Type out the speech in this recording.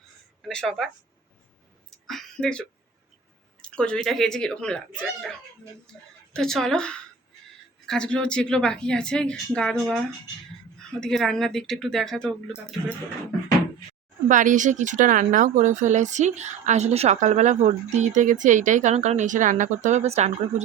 মানে সবার। দেখছো কচুরিটা খেয়েছি কীরকম লাগছে একটা। তো চলো কাজগুলো যেগুলো বাকি আছে, গা ধোয়া, ওদিকে রান্নার দিকটা একটু দেখা, তো ওগুলো তাড়াতাড়ি করে করবো। বাড়ি এসে কিছুটা রান্নাও করে ফেলেছি। আসলে সকালবেলা ভোট দিতে গেছি এইটাই কারণ, কারণ এসে রান্না করতে হবে, বা স্নান করে পুজো।